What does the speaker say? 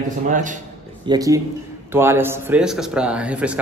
Thank you so much. E aqui, toalhas frescas para refrescar.